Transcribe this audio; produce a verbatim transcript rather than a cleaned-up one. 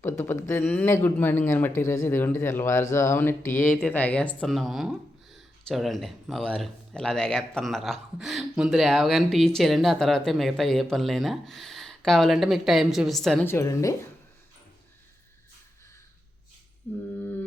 పొద్దు పొద్దున్నే good morning అనమాట ఈరోజు. ఇదిగోండి తెల్లవారుజామున టీ అయితే తాగేస్తున్నాము. చూడండి మా వారు ఎలా తాగేస్తున్నారా. ముందు లేవగానే టీ ఇచ్చేయాలండి, ఆ తర్వాతే మిగతా ఏ పనులైనా. కావాలంటే మీకు టైం చూపిస్తాను చూడండి.